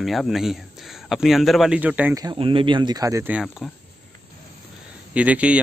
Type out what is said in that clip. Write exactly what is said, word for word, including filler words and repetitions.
कामयाब नहीं है। अपनी अंदर वाली जो टैंक है उनमें भी हम दिखा देते हैं आपको। ये देखिए, ये।